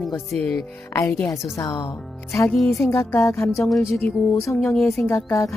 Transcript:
것을 알게 하소서. 자기 생각과 감정을 죽이고 성령의 생각과